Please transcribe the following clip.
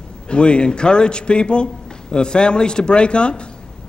We encourage people, families to break up.